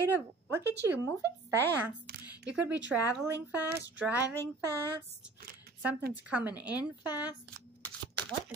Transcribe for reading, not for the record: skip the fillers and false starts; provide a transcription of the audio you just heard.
Look at you, moving fast. You could be traveling fast, driving fast. Something's coming in fast. What